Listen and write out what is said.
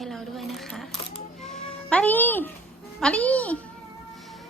ให้เราด้วยนะคะ มารี มารี